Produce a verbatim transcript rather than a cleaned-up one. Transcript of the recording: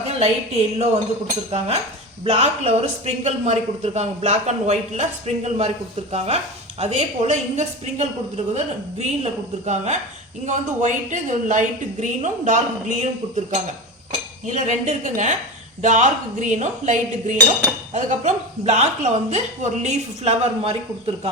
Light yellow வந்து கொடுத்துருக்காங்க. பிளாக்ல ஒரு ஸ்ப்ரிங்கிள் மாதிரி கொடுத்துருக்காங்க. பிளாக் அண்ட் ஒயிட்ல ஸ்ப்ரிங்கிள் மாதிரி கொடுத்துருக்காங்க. அதே போல் இங்கே ஸ்ப்ரிங்கிள் கொடுத்துருக்குறது க்ரீனில் கொடுத்துருக்காங்க. இங்கே வந்து ஒயிட்டு, இது லைட்டு க்ரீனும் டார்க் க்ரீனும் கொடுத்துருக்காங்க. இதில் ரெண்டு இருக்குங்க, டார்க் க்ரீனும் லைட்டு க்ரீனும். அதுக்கப்புறம் பிளாக்ல வந்து ஒரு லீஃப் ஃப்ளவர் மாதிரி கொடுத்துருக்காங்க.